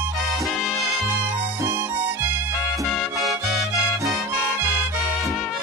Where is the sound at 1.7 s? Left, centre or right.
Right.